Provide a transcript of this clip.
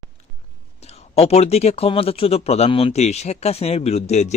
অপরদিকে ক্ষমতাচ্যুত প্রধানমন্ত্রী শেখ হাসিনার বিরুদ্ধে।